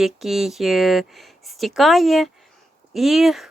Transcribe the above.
Який стікає, і